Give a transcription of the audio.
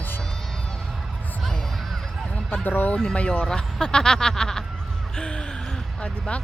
Siya. So, ayan. Yan ang pa-drone ni Mayora. Ah, di ba?